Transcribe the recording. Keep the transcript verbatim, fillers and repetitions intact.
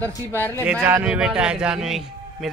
ये जानवी बेटा है, जानवी।